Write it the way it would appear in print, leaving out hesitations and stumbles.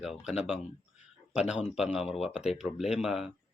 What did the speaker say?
Kana bang panahon pa nga wa pa tay problema.